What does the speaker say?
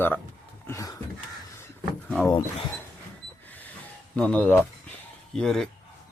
കയറാം. അപ്പം ഇന്ന് വന്നതാ ഈ ഒരു.